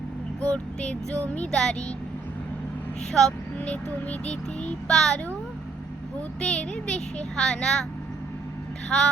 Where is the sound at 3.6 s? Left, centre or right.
Centre.